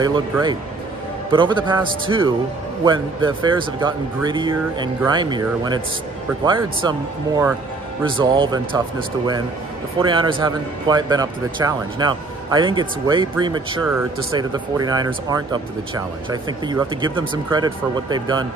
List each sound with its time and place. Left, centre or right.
0.0 s speech: centre
9.9 s speech: centre